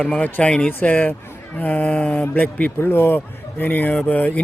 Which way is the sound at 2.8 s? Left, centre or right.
Left.